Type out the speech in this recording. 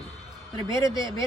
ಅಂದರೆ ಬೇರೆ.